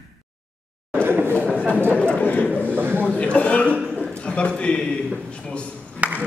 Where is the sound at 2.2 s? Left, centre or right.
Left.